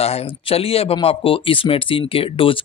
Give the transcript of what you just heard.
है। चलिए अब हम आपको इस मेडिसिन के डोज।